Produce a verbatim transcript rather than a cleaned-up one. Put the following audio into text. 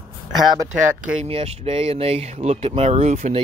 Habitat came yesterday and they looked at my roof and they